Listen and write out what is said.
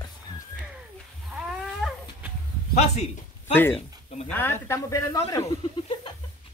Fácil, fácil. Sí. Ah, te estamos viendo el nombre, vos.